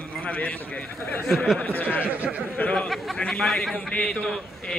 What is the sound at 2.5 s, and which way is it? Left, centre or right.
Speech, left.